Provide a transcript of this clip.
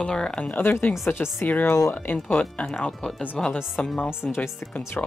And other things such as serial input and output, as well as some mouse and joystick control.